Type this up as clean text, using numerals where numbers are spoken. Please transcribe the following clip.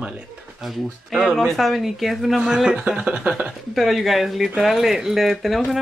Maleta, a gusto. Ella no sabe ni qué es una maleta. Pero, you guys, literal, le tenemos una